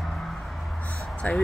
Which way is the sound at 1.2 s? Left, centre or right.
Left.